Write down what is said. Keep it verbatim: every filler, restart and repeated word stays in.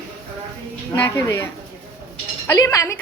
નાખી દઈએ. અલી મામી.